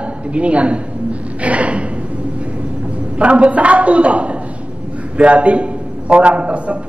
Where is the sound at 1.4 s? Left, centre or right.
Right.